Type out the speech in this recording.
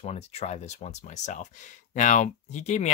Wanted to try this once myself. Now, he gave me